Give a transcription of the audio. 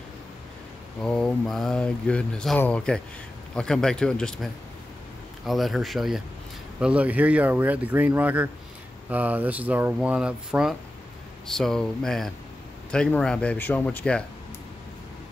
Oh my goodness. Oh, okay. I'll come back to it in just a minute. I'll let her show you. But look, here you are. We're at the Green Rocker. This is our one up front. So, man, take them around, baby. Show them what you got.